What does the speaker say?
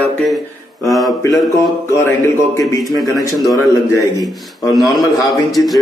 आपके pillar Kock और angle Kock के बीच में कनेक्शन द्वारा लग जाएगी। और नॉर्मल हाफ इंची।